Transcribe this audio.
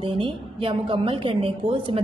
देने या मुकम्मल करने को।